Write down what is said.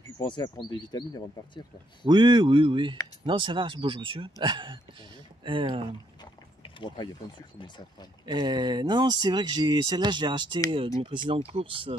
Puis penser à prendre des vitamines avant de partir, quoi. Oui. Non, ça va. Bonjour, monsieur. Bon, après, il y a plein de sucre, mais ça fera. Non, c'est vrai que celle-là, je l'ai rachetée de mes précédentes courses.